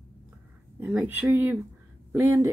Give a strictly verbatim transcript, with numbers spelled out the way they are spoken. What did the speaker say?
And make sure you blend